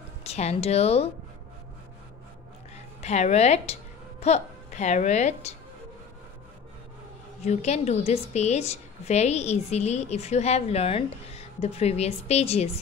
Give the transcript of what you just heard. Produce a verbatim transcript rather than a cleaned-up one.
candle. Parrot, P, parrot. You can do this page very easily if you have learned the previous pages.